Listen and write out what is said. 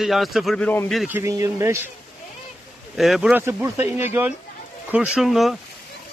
Yani 01.11.2025. Burası Bursa İnegöl Kurşunlu.